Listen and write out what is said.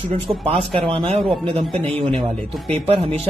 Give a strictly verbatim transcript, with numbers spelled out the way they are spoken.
Students को पास करवाना है और वो अपने दम पे नहीं होने वाले, तो पेपर हमेशा।